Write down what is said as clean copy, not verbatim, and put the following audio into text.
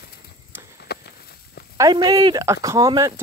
I made a comment.